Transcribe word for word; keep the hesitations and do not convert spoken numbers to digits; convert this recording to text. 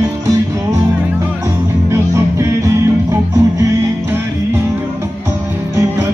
Cuidou. Eu só queria um pouco de carinho.